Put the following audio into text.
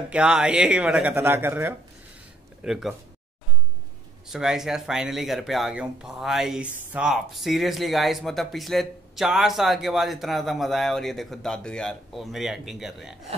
क्या ये ही बड़ा खतरनाक कर रहे हो, रुको। सो गाइस यार फाइनली घर पे आ गया हूँ भाई साहब। सीरियसली गाइस मतलब पिछले 4 साल के बाद इतना ज़्यादा मजा आया। और ये देखो दादू यार वो मेरी एक्टिंग कर रहे हैं।